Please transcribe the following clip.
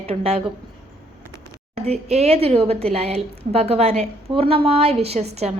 ഉണ്ടാകും. അത് ഏത് രൂപത്തിലായാലും ഭഗവാനെ പൂർണ്ണമായി വിശ്വസിച്ചാൽ.